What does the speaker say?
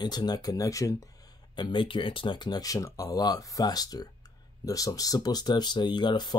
internet connection and make your internet connection a lot faster. There's some simple steps that you gotta follow.